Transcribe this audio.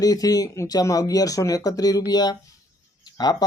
થી ઊંચામાં 1131 રૂપિયા. હાપા.